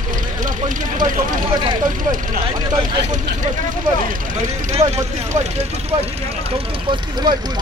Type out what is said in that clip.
चला 25 रुपये, 26 रुपये, 27 रुपये, 28, 29 रुपये, 30 रुपये, 31 रुपये, 32 रुपये, 33 रुपये, 34, 35 रुपये.